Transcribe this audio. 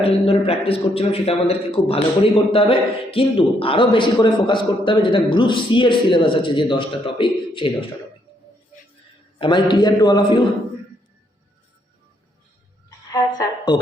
এতদিন ধরে প্র্যাকটিস করছিলাম, সেটা আমাদেরকে খুব ভালো করেই করতে হবে, কিন্তু আরও বেশি করে ফোকাস করতে হবে যেটা গ্রুপ সি এর সিলেবাস আছে, যে 10টা টপিক, সেই 10টা topic. Am I clear to all of you? হ্যাঁ স্যার।